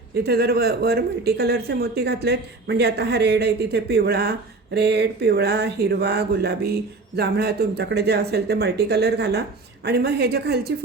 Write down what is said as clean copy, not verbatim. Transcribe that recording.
इथे जर वर मल्टी कलरचे मोती घातलेत, म्हणजे आता हा रेड आहे, तिथे पिवळा, रेड, पिवळा, हिरवा, गुलाबी, जांभळा, तुमच्याकडे जे असेल ते मल्टी कलर घाला. आणि मग हे जे खालची